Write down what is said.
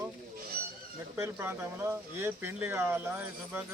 మెట్పల్లి ప్రాంతంలో ఏ పెండ్లి కావాలా, ఏ శుభ.